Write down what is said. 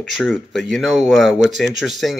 Truth. But you know what's interesting?